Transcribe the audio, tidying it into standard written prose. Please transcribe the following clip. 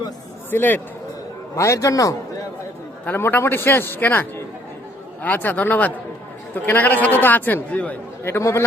সিলেট ভাইয়ের জন্য। তাহলে মোটামুটি শেষ কেনা। আচ্ছা, ধন্যবাদ। তো কেনাকাটার সাথে তো আছেন। জি ভাই। একটু মোবাইল।